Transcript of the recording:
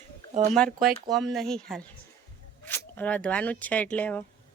અમારે કોઈ કોમ નહીં, હાલ રાંધવાનું જ છે એટલે હવે.